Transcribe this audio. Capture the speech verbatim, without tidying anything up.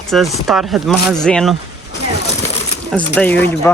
Це з Target магазину. Здають.